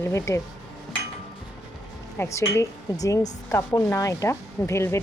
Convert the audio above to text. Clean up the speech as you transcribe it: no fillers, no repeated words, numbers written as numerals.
ভেলভেটের, actually jeans কাপড় না, এটা ভেলভেট।